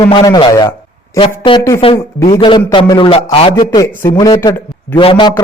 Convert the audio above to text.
വിമാനങ്ങളായ F-35Bകളും തമ്മിലുള്ള ആദ്യത്തെ സിമുലേറ്റഡ് വ്യോമാക്രമണ.